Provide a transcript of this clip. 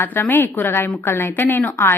మాత్రమే ఈ కూరగాయ ముక్కలను అయితే నేను.